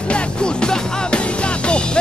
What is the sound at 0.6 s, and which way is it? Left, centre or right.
Music, left.